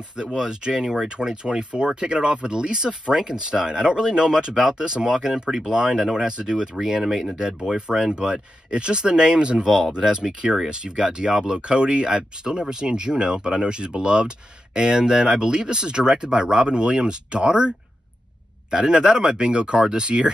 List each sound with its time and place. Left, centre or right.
0.1 s speech: right
6.8 s speech: centre
11.6 s speech: right